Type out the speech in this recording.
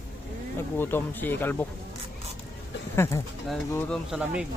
Nagutom si Kalbo. Nagutom sa lamig.